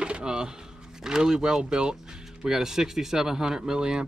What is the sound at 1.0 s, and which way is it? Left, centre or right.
Speech, right.